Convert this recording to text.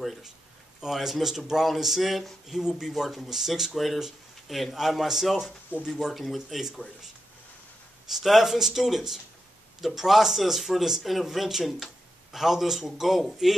Graders. As Mr. Brown has said, he will be working with sixth graders, and I myself will be working with eighth graders. Staff and students, the process for this intervention, how this will go.